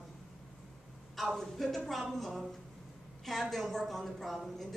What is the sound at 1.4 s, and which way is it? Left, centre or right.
A woman's voice, centre.